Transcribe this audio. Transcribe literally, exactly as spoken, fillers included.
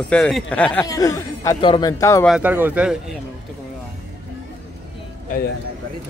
Ustedes. Atormentados van a estar con ustedes. Ella me gustó como iba. Ella. El perrito.